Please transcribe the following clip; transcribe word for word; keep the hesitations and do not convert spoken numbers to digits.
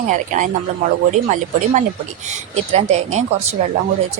അരയ്ക്കണം. അതിന് നമ്മൾ മുളക് പൊടി, മല്ലിപ്പൊടി, മഞ്ഞൾപ്പൊടി, ഇത്രയും തേങ്ങയും കുറച്ച് വെള്ളം കൂടി ഒഴിച്ച്.